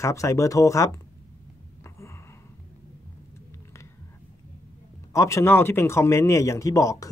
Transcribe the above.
ครับใส่เบอร์โทรครับ optional ที่เป็นคอมเมนต์เนี่ยอย่างที่บอก